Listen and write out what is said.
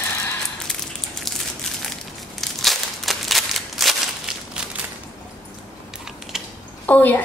Oh yeah.